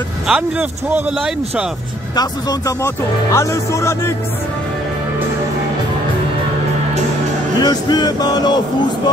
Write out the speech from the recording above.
Angriff, Tore, Leidenschaft. Das ist unser Motto. Alles oder nix. Hier spielt man auf Fußball.